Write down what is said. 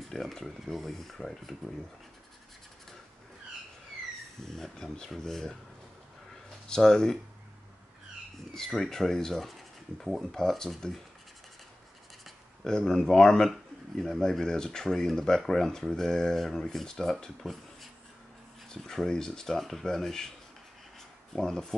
Down through the building and create a degree of, and that comes through there. So street trees are important parts of the urban environment. You know, maybe there's a tree in the background through there, and we can start to put some trees that start to vanish. One of the